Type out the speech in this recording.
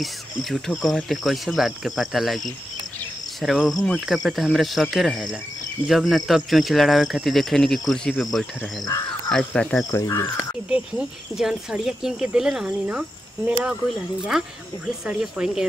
झूठो कहते कैसे बात के पता लागी? सर ओहू मोटका पे तो हमरा शके रहेला, जब न तब चोंच लड़ावे खातिर देखे कि कुर्सी पे बैठा रहेला। आज पता कइले। देखी जौन सड़िया किन के देले रहनी न, मेलावा गइल रहनी जा, उहे सड़िया पहिन के।